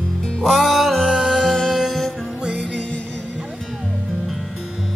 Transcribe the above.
While I've been waiting.